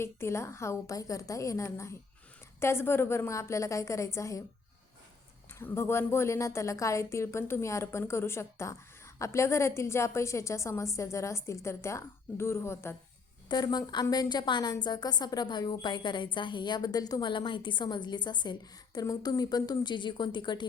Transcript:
व्यक्तीला हा उपाय करता येणार नाही. त्याचबरोबर मग आपल्याला काय करायचं आहे, भगवान भोलेनाथाला काळे तीळ पण तुम्ही अर्पण करू शकता. आपल्या घरातील ज्या पैशाच्या समस्या जर असतील तर त्या दूर होतात. तर मग आंब्यांच्या पानांचा कसा प्रभावी उपाय करायचा आहे याबद्दल तुम्हाला माहिती समजलीच असेल. तर मग तुम्ही पण तुमची जी कोणती कठीण